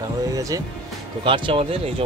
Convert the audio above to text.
হয়ে গেছে, তো কাটছে আমাদের এই যে।